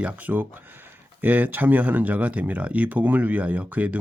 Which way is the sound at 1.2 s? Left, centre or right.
Right.